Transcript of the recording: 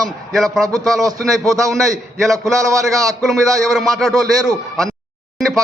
ఇలా ప్రభుత్వాలు వస్తున్నాయి, పోతా ఉన్నాయి. ఇలా కులాల వారిగా హక్కుల మీద ఎవరు మాట్లాడటం లేరు. అన్ని.